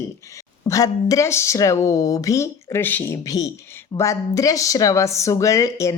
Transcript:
ഭദ്രശ്രവോഭി ഋഷിഭി, ഭദ്രശ്രവസ്സുകൾ.